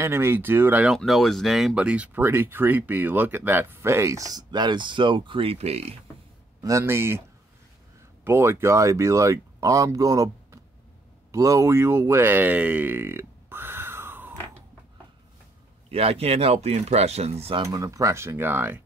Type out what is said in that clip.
Enemy dude, I don't know his name, but he's pretty creepy. Look at that face. That is so creepy. And then the bullet guy be like, I'm gonna blow you away. Yeah, I can't help the impressions. I'm an impression guy.